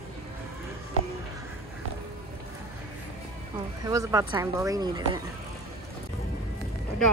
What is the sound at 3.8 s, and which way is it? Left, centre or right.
A woman's voice, centre.